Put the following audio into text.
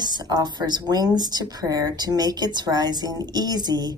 Offers wings to prayer to make its rising easy.